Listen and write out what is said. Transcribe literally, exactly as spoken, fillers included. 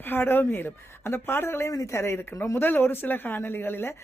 பாடவும் இயலும். அந்த பாடல்களையும் இனி தர இருக்கின்றோம். முதல் ஒரு சில காணொலிகளில்.